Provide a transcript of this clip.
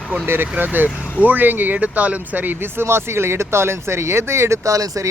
கொண்டிருக்கிறது. ஊழியங்க எடுத்தாலும் சரி, விசுவாசிகளை எடுத்தாலும் சரி, எது எடுத்தாலும் சரி,